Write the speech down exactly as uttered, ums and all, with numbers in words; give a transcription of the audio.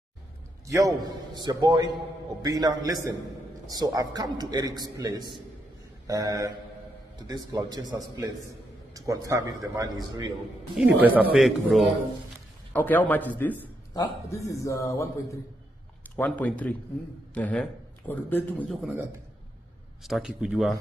Yo, it's your boy Obinna. Listen, so I've come to Eric's place, uh, to this Cloud Chasers place, to confirm if the money is real. Hii ni pesa fake, bro. Okay, how much is this? Ah, this is uh, one point three. one point three. Mm. Ehe. Kwa bedroom unajua kuna ngapi? Sitaki kujua.